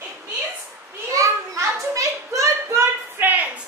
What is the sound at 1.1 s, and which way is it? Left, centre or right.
Children playing, right.